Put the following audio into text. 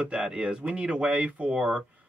With that is we need a way for